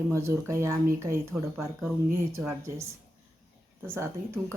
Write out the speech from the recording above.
मजूर, काही आम्ही, काही थोडंफार करून घ्यायचो ॲडजस्ट. तसं आता इथून.